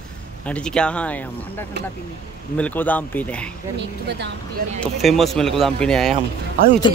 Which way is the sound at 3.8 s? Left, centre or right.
Right.